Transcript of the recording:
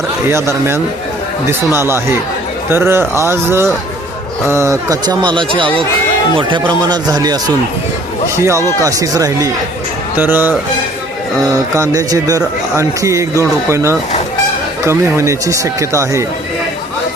या दरम्यान दिसून आला आहे. तर आज कच्च्या मालाची आवक मोठ्या प्रमाणात झाली असून ही आवक अशीच राहिली तर कांद्याचे दर आणखी 1-2 रुपयानं कमी होण्याची शक्यता आहे.